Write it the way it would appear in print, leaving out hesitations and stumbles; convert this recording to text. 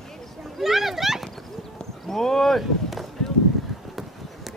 Mooi.